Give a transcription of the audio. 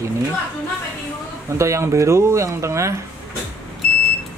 Ini. Untuk yang biru yang tengah.